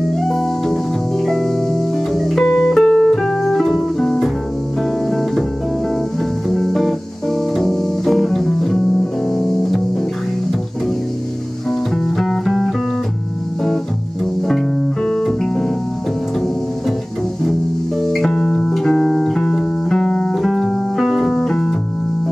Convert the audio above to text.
(no speech)